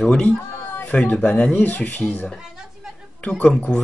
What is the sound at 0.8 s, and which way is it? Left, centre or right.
Speech, left.